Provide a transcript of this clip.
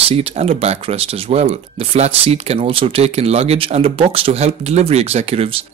Seat and a backrest as well. The flat seat can also take in luggage and a box to help delivery executives.